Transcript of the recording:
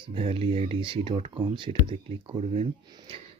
valleyadc.com, সেটাতে click করবেন।